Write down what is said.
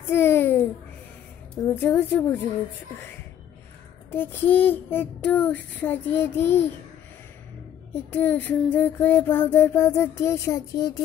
বুঝু বুঝু বুঝু বুঝু। দেখি একটু সাজিয়ে দিই, একটু সুন্দর করে পাউডার দিয়ে সাজিয়ে দিই।